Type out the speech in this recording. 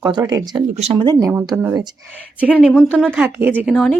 কতটা tension, because আমাদের নেমন্তন্ন রয়েছে। যেখানে নেমন্তন্ন থাকে, যেখানে অনেক।